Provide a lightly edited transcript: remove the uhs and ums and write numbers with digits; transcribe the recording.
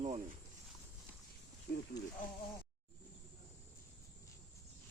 Noni. Iro tuli.